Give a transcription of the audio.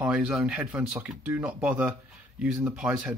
Pi's own headphone socket. Do not bother using the Pi's